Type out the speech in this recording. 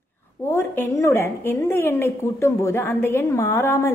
ஓர் எண்ணுடன் எந்த எண்ணை கூட்டும் போது அந்த எண் மாறாமல்